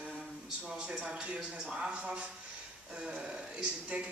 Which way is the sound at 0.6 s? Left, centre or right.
Centre.